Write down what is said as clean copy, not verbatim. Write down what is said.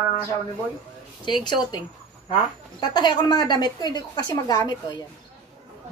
Ang asawa ni Boy? Si Exoting. Ha? Tatahi ako ng mga damit ko, hindi ko kasi magamit. Oh, yan.